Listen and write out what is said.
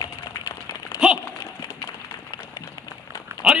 はっ。あり。